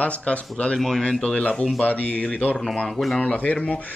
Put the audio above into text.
Vasca, scusate il movimento della pompa di ritorno, ma quella non la fermo.